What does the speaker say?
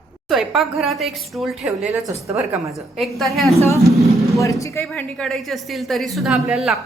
स्वयंपाकघरात एक स्टूल ठेवलेलंच असतं बरं का माझं. एक तर हे असं वरची काही भांडी काढायची असतील तरीसुद्धा आपल्याला लागतं.